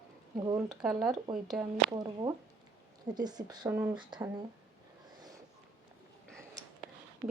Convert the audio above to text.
Gold colour, ওইটা আমি পরব রিসিপশন অনুষ্ঠানে।